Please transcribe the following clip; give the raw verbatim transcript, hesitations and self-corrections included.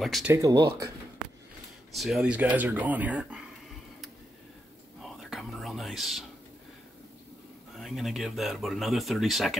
Let's take a look. See how these guys are going here. Oh, they're coming real nice. I'm gonna give that about another thirty seconds.